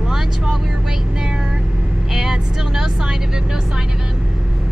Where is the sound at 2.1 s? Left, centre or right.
Centre.